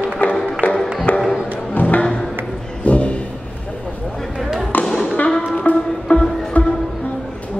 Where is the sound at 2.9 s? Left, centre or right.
Left.